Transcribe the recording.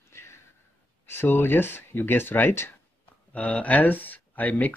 So yes, you guessed right. As I mix